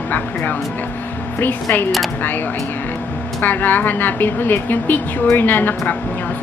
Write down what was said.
Background. Freestyle lang tayo, ayan. Para hanapin ulit yung picture na na-crop nyo. So,